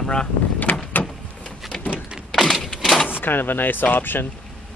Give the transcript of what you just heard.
It's kind of a nice option.